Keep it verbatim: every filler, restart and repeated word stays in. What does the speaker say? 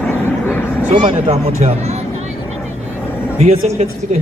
So, meine Damen und Herren, wir sind jetzt wieder